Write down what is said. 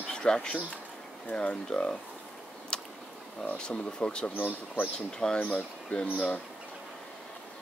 Abstraction, and some of the folks I've known for quite some time. I've been